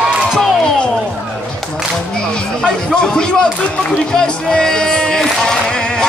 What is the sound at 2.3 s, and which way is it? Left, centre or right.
Music, centre.